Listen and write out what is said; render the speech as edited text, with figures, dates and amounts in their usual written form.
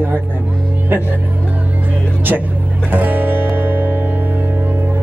Hard time. Check.